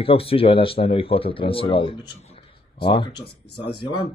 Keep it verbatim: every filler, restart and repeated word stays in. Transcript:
Kako se sviđa ovaj naš najnovi hotel Ovo je Transilvani? odličan hotel. Svaka čast. Za azilant.